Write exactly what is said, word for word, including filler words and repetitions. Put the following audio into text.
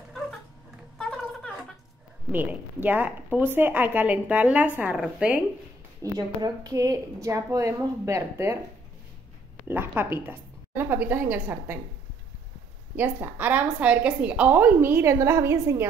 Miren, ya puse a calentar la sartén y yo creo que ya podemos verter las papitas. Las papitas en el sartén. Ya está. Ahora vamos a ver qué sigue. ¡Ay, miren! No las había enseñado.